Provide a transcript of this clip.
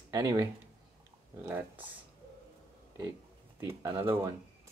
Anyway, let's take the another one.